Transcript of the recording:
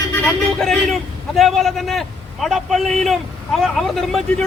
കണ്ണൂക്കരയിലും അതേപോലെ തന്നെ മടപ്പള്ളിയിലും അവർ നിർമ്മിച്ചിട്ടുള്ള.